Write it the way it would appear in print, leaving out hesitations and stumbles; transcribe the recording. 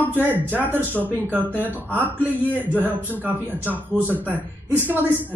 आप जो है ज्यादातर शॉपिंग करते हैं तो आपके लिए ये जो है ऑप्शन काफी अच्छा हो सकता है। इसके बाद इस